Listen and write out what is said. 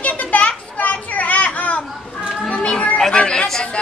Get the back scratcher at when we were Oh, there it is.